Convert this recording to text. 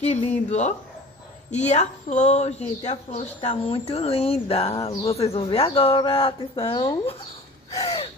Que lindo, ó. E a flor, gente, a flor está muito linda. Vocês vão ver agora, atenção.